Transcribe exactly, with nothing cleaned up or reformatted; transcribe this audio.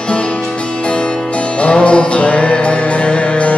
Oh, fair.